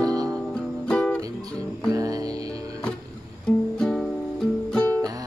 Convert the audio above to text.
เป็นเช่นไร